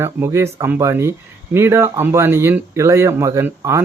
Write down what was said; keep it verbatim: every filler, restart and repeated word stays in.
முகேஷ் அம்பானி, நீடா அம்பானியின் இளைய மகன்.